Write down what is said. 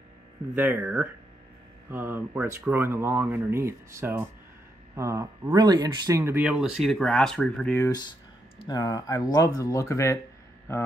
there, where it's growing along underneath. So really interesting to be able to see the grass reproduce. I love the look of it.